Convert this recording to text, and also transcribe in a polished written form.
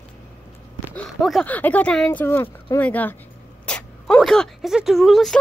Oh my god, I got the answer wrong. Oh my god. Oh my god, is that the ruler?